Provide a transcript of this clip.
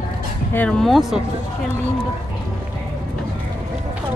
Hermoso. Qué lindo.